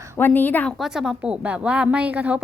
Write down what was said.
วันนี้ดาวก็จะมาปลูกแบบว่าไม่กระทบ